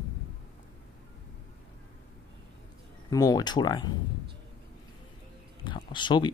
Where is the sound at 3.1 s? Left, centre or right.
Centre.